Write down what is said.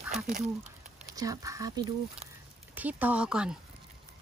พาไปดู จะพาไปดูที่ตอก่อน